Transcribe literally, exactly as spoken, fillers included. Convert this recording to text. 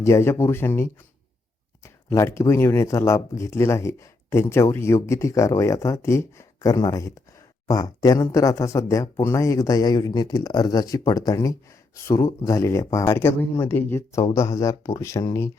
ज्या ज्या पुरुषांनी लाडकी बहीण योजनेचा लाभ घेतलेला आहे त्यांच्यावर योग्य ती कारवाई आता ते करणार आहेत. पहा, त्यानंतर आता सध्या पुन्हा एकदा या योजनेतील अर्जाची पडताळणी सुरू झालेली आहे. पहा, लाडक्या बहिणीमध्ये जे चौदा हजार पुरुषांनी.